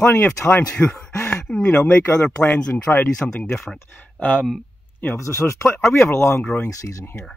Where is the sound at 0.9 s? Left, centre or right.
Left.